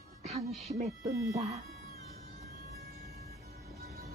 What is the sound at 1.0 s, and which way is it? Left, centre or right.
Speech, centre.